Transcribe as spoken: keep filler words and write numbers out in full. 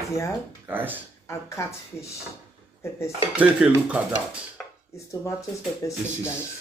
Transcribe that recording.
Yam Guys, and catfish pepper soup. Take a look at that. It's tomatoes pepper soup, This is guys.